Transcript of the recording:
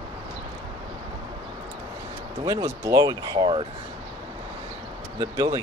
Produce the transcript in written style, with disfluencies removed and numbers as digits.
The wind was blowing hard, and the building